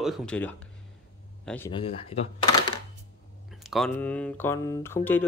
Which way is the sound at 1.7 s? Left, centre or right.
Left.